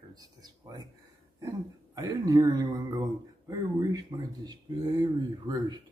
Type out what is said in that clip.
Display. And I didn't hear anyone going, I wish my display refreshed.